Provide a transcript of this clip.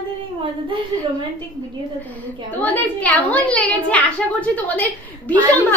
এই মজাদার রোমান্টিক ভিডিওটা তোমাদের কেমন লেগেছে? আশা করছি তোমাদের ভীষণ।